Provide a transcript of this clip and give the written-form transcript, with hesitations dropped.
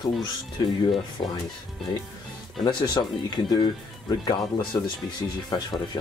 To your flies, right? And this is something that you can do regardless of the species you fish for. If you're